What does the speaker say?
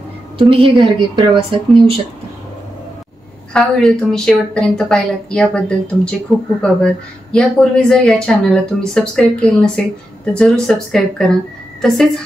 तुम्ही हे घारगे प्रवासात नेऊ शकता. हा व्हिडिओ तुम्ही शेवटपर्यंत पाहिलात याबद्दल तुमचे खूप खूप आभार. यापूर्वी जर या चॅनलला तुम्ही सबस्क्राईब केलं नसेल तर जरूर सबस्क्राईब करा. तसेच.